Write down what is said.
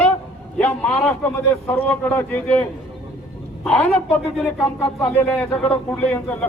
या महाराष्ट्रामध्ये सर्वकडे जे जे भयानक पद्धतीने कामकाज चाललेलं आहे, याच्याकडे कुठले यांचं लक्ष.